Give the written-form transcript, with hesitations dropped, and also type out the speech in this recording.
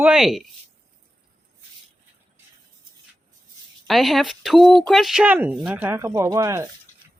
วย I have two question นะคะ เขาบอกว่า